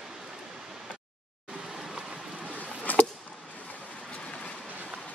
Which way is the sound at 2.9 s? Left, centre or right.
Left.